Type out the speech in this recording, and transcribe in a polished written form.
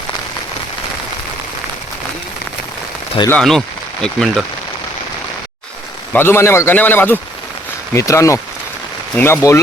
थैला आणू एक मिनटं. बाजू माने कने माने बाजू. मित्रांनो, उम्या बोलला.